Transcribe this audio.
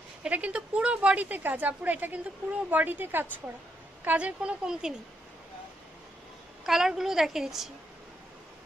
এটা কিন্তু পুরো বডিতে কাজ আপুরা, এটা কিন্তু পুরো বডিতে কাজ করা, কাজের কোনো কমতি নেই। কালারগুলো দেখিয়ে দিচ্ছি।